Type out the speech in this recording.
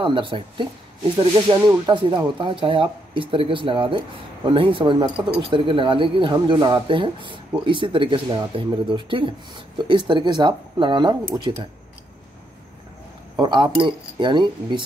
अंदर साइड, ठीक। इस तरीके से यानी उल्टा सीधा होता है, चाहे आप इस तरीके से लगा दें और नहीं समझ में आता तो उस तरीके लगा लें, लेकिन हम जो लगाते हैं वो इसी तरीके से लगाते हैं मेरे दोस्त, ठीक है। तो इस तरीके से आप लगाना उचित है। और आपने यानी।